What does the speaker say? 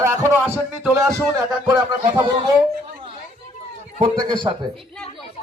এখনো আসেননি চলে আসুন, এক এক করে আমরা কথা বলবো প্রত্যেকের সাথে।